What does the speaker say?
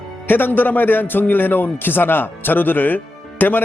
해당 드라마에 대한 정리를 해놓은 기사나 자료들을 대만의